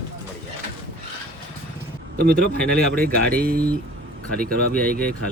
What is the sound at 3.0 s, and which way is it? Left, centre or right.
Speech, right.